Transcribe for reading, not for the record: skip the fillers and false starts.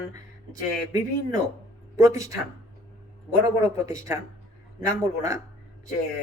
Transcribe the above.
যে বিভিন্ন প্রতিষ্ঠান, বড় বড় প্রতিষ্ঠান, নাম বলবো না, যে।